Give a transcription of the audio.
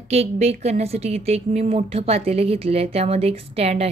Cake bake करण्यासाठी इथे एक मी मोठं पातेलं घेतलेलं आहे, त्यामध्ये एक स्टँड आहे.